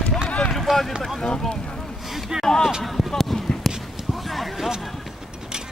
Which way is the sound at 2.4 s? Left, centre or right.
Centre.